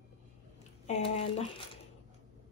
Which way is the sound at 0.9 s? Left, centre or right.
Centre.